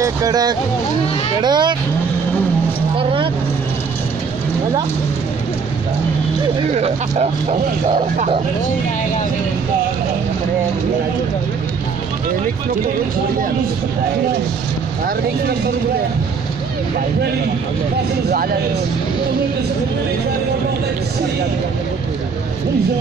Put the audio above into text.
कडक कडक कडक. मिक्स नको करू. अरे मिक्स नको करू.